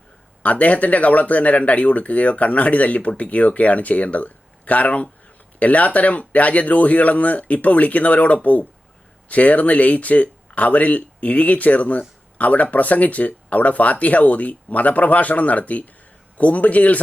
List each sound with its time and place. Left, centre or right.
0.4 s speech: left